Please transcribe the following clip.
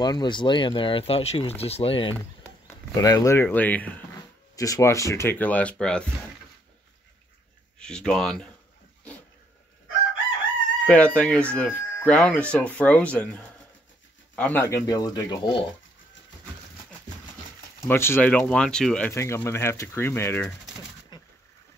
One was laying there. I thought she was just laying, but I literally just watched her take her last breath. She's gone. Bad thing is the ground is so frozen, I'm not going to be able to dig a hole. Much as I don't want to, I think I'm going to have to cremate her.